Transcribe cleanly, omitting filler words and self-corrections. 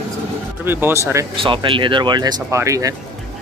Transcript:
और भी बहुत सारे शॉप है, लेदर वर्ल्ड है, सफारी है।